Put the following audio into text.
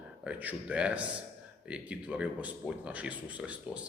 чудес, які творив Господь наш Ісус Христос.